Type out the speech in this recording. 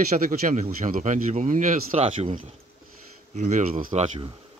Tylko ciemnych musiałem dopędzić, bo bym nie straciłbym to. Już bym wiedział, że to stracił.